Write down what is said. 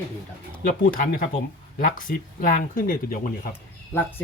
แล้วปูถามเนี่ยครับผมหลักสิบล่างขึ้นในตัวเดียวกันเนี่ยครับ หลัก